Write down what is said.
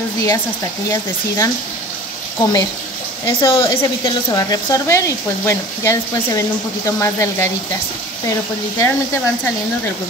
Días hasta que ellas decidan comer. Ese vitelo se va a reabsorber y pues bueno, ya después se ven un poquito más delgaditas. Pero pues literalmente van saliendo del huevo.